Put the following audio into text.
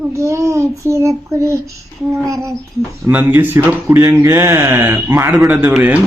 Syrup ಕುಡಿ. ನನ್ಗೆ syrup ಕುಡಿಯಂಗೆ ಮಾಡಬೇಡ ದೇವ್ರೆ.